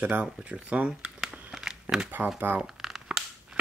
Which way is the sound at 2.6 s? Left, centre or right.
Centre.